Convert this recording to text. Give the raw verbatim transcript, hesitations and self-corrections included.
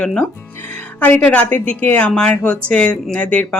জন্য। আর এটা রাতের দিকে আমার হচ্ছে দেড়।